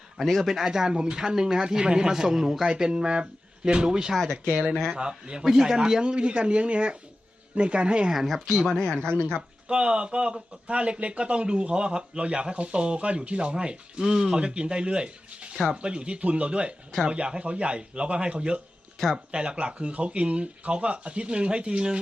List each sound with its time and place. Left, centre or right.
0.2 s speech: centre
0.4 s speech: centre
2.9 s speech: right
8.3 s speech: centre
8.7 s speech: centre
9.6 s speech: right